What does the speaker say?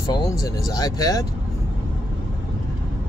Phones and his iPad.